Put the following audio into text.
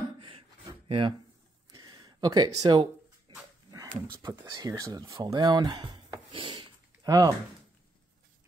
Yeah. Okay, so let's put this here so it doesn't fall down.